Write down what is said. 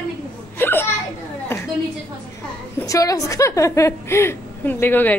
दो नीचे थोड़ा सा। छोड़ो उसको। देखो गाइस।